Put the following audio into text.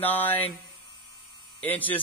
9 inches.